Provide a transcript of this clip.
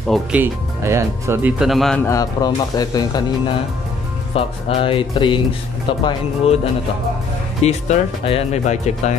Okay, ayan. So dito naman, Promax, ito yung kanina. Fox Eye, Trinx, ito Pinewood, ano to? Easter, ayan, may bike check tayo.